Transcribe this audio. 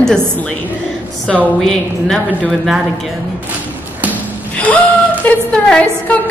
Horrendously. So we ain't never doing that again. It's the rice cooker.